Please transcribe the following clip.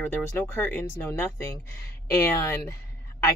There was no curtains, no nothing. And I